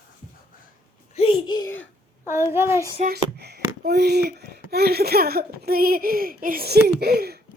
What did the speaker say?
Arkadaşlar, oyunlar için.